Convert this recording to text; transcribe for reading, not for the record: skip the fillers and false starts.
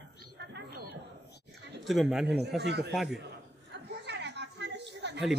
这个馒头呢，它是一个花卷，它里。